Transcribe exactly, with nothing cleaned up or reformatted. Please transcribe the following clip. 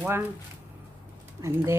And then,